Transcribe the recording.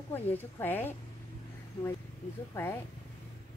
Có nhiều sức khỏe, nhiều sức khỏe.